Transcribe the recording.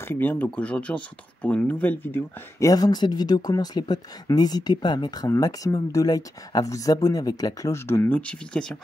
très bien. Donc aujourd'hui on se retrouve pour une nouvelle vidéo. Et avant que cette vidéo commence les potes, n'hésitez pas à mettre un maximum de likes, à vous abonner avec la cloche de notification.